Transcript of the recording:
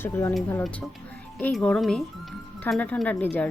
আশা করি অনেক ভালো আছো। এই গরমে ঠান্ডা ঠান্ডা ডেজার্ট।